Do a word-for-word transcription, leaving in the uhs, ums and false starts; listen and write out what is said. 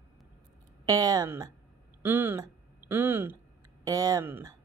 M, M, M, M.